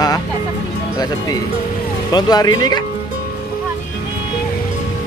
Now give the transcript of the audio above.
Agak sepi. Agak sepi. Kalau untuk hari ini, Kak? Hari ini.